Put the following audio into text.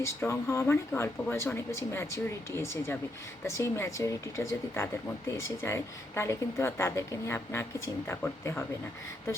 Strong হওয়া মানে কি অল্প বয়সে অনেক বেশি ম্যাচিউরিটি এসে যাবে। তা সেই ম্যাচিউরিটিটা যদি তাদের মধ্যে এসে যায়, তাহলে কিন্তু আর তাদেরকে নিয়ে আপনাকে চিন্তা করতে হবে না। তো।